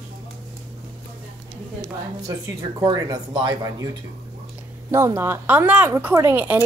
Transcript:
So she's recording us live on YouTube. No, I'm not. I'm not recording any.